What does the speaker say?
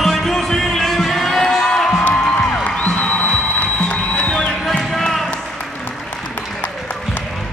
They're doing a great job.